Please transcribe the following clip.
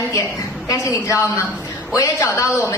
点，但是你知道吗？我也找到了我们。